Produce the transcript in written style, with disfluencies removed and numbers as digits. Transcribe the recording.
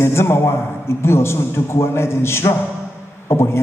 Yɛdze ma wo a, ibue ɔsor ntokua na edze nhyira ɔbɔ hɛn.